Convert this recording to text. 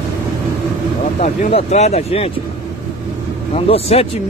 Ela tá vindo atrás da gente. Andou 7